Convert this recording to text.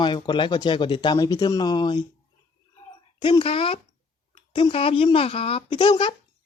อยกดไลค์กดแชร์กดติดตามให้พี่ทึมหน่อย ทึมครับ ทึมครับยิ้มหน่อยครับพี่ทึมครับ